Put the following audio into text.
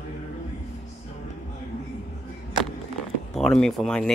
Pardon me for my name.